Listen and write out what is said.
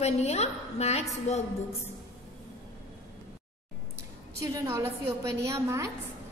Open your maths workbooks. Children, all of you open your maths.